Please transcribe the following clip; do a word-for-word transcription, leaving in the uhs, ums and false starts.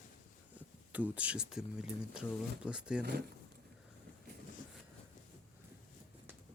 Тут шестиміліметрова пластина.